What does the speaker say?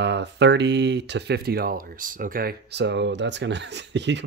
$30 to $50, okay? So that's gonna, you can